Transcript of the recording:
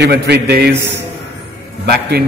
Madrid days, back to India.